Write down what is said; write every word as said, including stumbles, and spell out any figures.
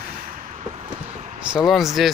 Салон здесь.